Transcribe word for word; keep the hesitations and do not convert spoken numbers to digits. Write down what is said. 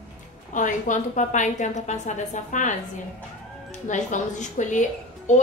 Ó, enquanto o papai tenta passar dessa fase, nós vamos escolher.